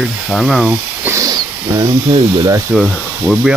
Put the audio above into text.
I know. I am too, but I said we'll be.